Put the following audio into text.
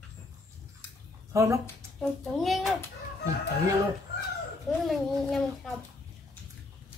Thơm lắm. Tự nhiên luôn. Ừ, tự nhiên luôn. Mình nhà mình trồng.